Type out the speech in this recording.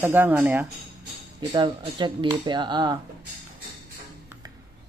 Tegangan ya. Kita cek di PAA.